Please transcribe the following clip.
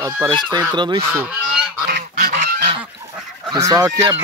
Parece que tá entrando em choco. Pessoal, aqui é